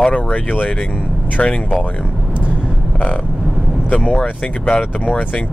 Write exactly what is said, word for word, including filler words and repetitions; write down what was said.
Auto-regulating training volume. Uh, the more I think about it, the more I think